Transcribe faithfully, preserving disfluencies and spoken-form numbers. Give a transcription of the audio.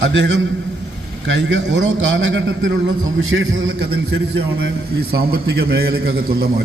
അദ്ദേഹം കൈക ഓരോ കാലഘട്ടത്തിലുള്ള സവിശേഷതകൾക്കതനുസരിച്ചാണ് ഈ സാമ്പത്തിക മേഖലയ്ക്കകത്തുള്ള മാറ്റം.